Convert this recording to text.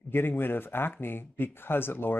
getting rid of acne because it lowers